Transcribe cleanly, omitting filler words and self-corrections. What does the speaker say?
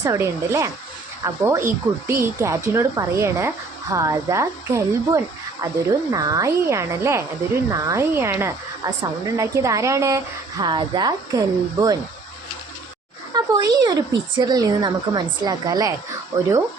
അവിടെ ഉണ്ട് അല്ലേ? അപ്പോൾ ഈ കുട്ടി ഈ കാറ്റിനോട് പറയാണ്, ഹാദ കൽബുൻ, അതൊരു നായയാണല്ലേ, അതൊരു നായയാണ്. ആ സൗണ്ട് ഉണ്ടാക്കിയത് ആരാണ്? ഹാദ കൽബുൻ. അപ്പോൾ ഈ ഒരു പിക്ചറിൽ നിന്ന് നമുക്ക് മനസ്സിലാക്കാം അല്ലേ, ഒരു